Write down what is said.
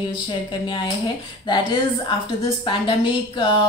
News share करने आए हैं। That is after this pandemic.